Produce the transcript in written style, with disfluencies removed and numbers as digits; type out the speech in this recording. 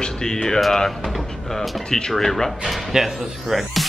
University teacher here, right? Yes, that's correct.